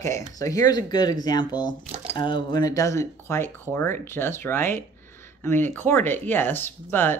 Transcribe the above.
Okay, so here's a good example of when it doesn't quite core it just right. I mean, it cored it, yes, but